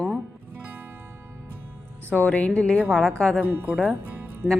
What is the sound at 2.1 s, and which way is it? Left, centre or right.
Speech, left.